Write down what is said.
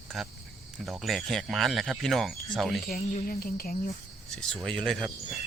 ครับ ดอกแหลกแหกมานแหละครับพี่น้องเสาร์นี้ แข็งๆอยู่ยังแข็งๆอยู่ สวยๆอยู่เลยครับ